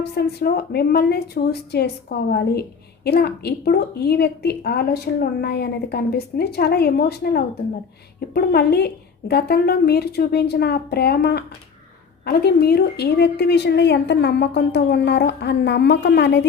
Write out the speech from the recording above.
ఆప్షన్స్లో మిమ్మల్ని చూస్ చేసుకోవాలి. ఇలా ఇప్పుడు ఈ వ్యక్తి ఆలోచనలు ఉన్నాయి అనేది కనిపిస్తుంది. చాలా ఎమోషనల్ అవుతున్నారు. ఇప్పుడు మళ్ళీ గతంలో మీరు చూపించిన ఆ ప్రేమ, అలాగే మీరు ఈ వ్యక్తి విషయంలో ఎంత నమ్మకంతో ఉన్నారో ఆ నమ్మకం అనేది.